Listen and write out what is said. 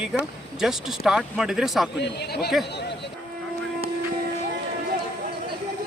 ಈಗ just start ಮಾಡಿದರೆ ಸಾಕು ನೀವು. ಓಕೆ.